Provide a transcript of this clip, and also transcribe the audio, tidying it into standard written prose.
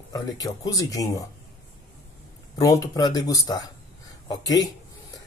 Olha aqui, ó, cozidinho, ó. Pronto para degustar, ok?